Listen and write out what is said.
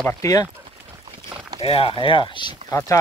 Partida. Ea, ea, ya está.